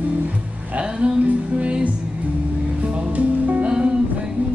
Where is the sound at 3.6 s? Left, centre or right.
Right.